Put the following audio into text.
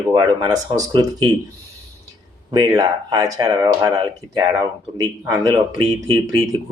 తెలుగువాడు. మన సంస్కృతికి వీళ్ళ ఆచార వ్యవహారాలకి తేడా ఉంటుంది. అందులో ప్రీతి ప్రీతి.